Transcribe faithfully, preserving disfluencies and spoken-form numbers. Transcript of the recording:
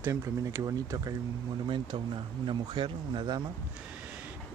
Templo, miren qué bonito, acá hay un monumento a una, una mujer, una dama.